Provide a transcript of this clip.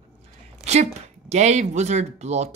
Chip gave Wizard Blot.